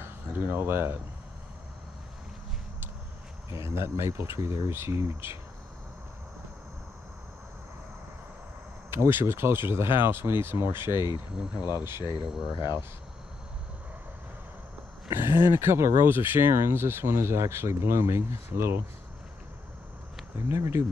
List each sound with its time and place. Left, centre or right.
0.0 s speech: right
3.4 s speech: right
8.9 s speech: right
12.3 s speech: centre
15.1 s speech: right
20.4 s speech: right